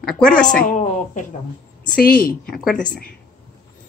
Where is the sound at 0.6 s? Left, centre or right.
Left.